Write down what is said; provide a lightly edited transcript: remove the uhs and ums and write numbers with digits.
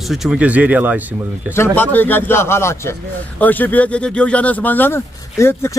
سُہ چھُ وٕنکیٚس زیرِ علاجسٕے منٛز وٕنکیٚس۔ چھَنہٕ پَتہٕے گرِ کیٛاہ حالات چھِ۔ أسۍ چھِ بِہِتھ ییٚتہِ ڈِوجنَس منٛز، ییٚتہِ۔